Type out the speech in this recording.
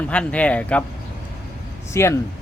พันธุ์แท้กับ เซียน